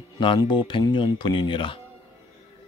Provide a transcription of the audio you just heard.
난보 백년분이니라.